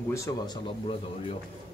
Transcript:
In questo caso al laboratorio.